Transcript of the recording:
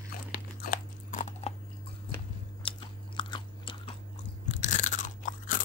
(no speech)